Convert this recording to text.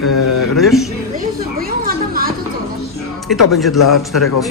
Ryż. I to będzie dla czterech osób.